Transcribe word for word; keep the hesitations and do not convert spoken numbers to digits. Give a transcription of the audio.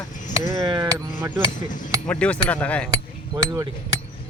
हे मध्यवस्ती. मड्डी वस्तीला राहता काय? वैदवाडी.